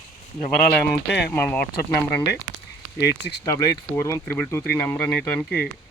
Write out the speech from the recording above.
వివరాలు ఏమైనా ఉంటే మన వాట్సాప్ నెంబర్ అండి 8688412223 నెంబర్ అనేటానికి.